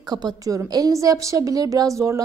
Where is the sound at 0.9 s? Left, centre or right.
Right.